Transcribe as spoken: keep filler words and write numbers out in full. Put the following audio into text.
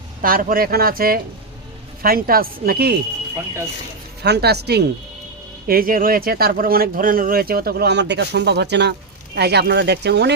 তারপরে এখানে আছে ফাইনটাস নাকি ফান্টাস্টিং, এই যে রয়েছে। তারপরে অনেক ধরনের রয়েছে, অতগুলো আমার দেখা সম্ভব হচ্ছে না। এই যে আপনারা দেখছেন অনেক।